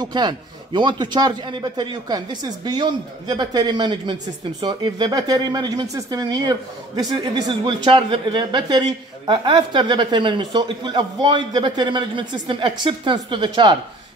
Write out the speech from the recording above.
You can. You want to charge any battery, you can. This is beyond the battery management system. So if the battery management system in here, this is will charge the battery after the battery management. So it will avoid the battery management system acceptance to the charge.